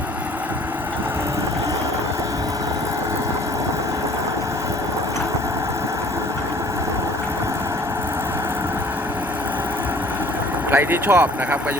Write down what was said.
ใครที่ชอบนะครับก็